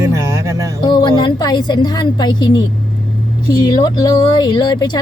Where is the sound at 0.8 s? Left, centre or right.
Centre.